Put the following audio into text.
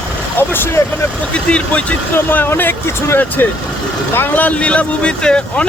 অবশ্যই এখানে প্রকৃতির বৈচিত্র্যময় অনেক কিছু রয়েছে। বাংলার লীলাভূমিতে অনেক।